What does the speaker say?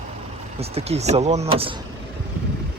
Ось такий салон у нас.